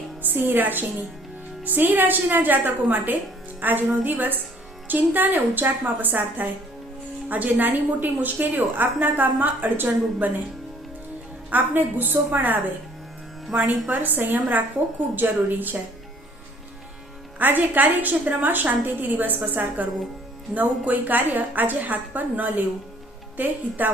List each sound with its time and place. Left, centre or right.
0.2 s a woman's voice: right
11.5 s a woman's voice: right
17.3 s a woman's voice: right